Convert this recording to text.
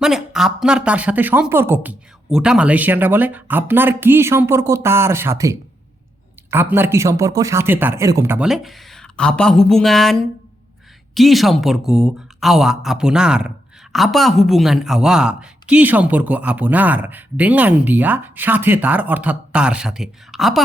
মানে আপনার তার সাথে সম্পর্ক কি, ওটা মালয়েশিয়ানরা বলে আপনার কি সম্পর্ক তার সাথে, আপনার কি সম্পর্ক সাথে তার, এরকমটা বলে। আপা হুবুঙ্গান কি সম্পর্ক, আওয়া আপনার, আপা হুবুঙ্গান আওয়া কি সম্পর্ক আপনার, ডেঙ্গান দিয়া সাথে তার, অর্থাৎ তার সাথে। আপা।